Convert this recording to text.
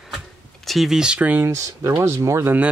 TV screens. There was more than this.